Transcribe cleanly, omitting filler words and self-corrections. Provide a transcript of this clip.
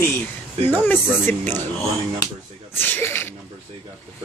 No They got the Mississippi. Running numbers. They got the passing numbers. They got the